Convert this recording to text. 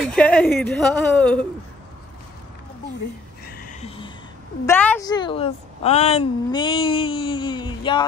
K, dog. That shit was funny. Y'all.